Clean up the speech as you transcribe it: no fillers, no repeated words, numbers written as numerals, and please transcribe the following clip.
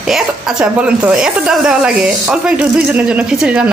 এত আচ্ছা বলেন তো, এত ডাল দেওয়া লাগে? অল্প একটু দুইজনের জন্য খিচুড়ি রান্না।